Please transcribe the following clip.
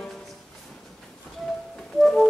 (no speech)